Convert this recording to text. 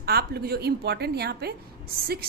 आप लोग जो इम्पोर्टेंट यहाँ पे 6।